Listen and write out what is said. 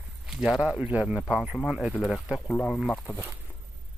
Yara üzerine pansuman edilerek de kullanılmaktadır.